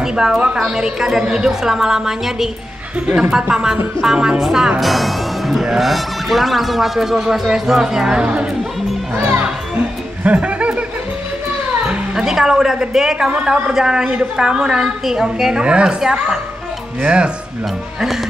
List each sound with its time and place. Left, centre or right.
0.0 s a woman's voice: centre
10.2 s speech: right
11.9 s a woman's voice: centre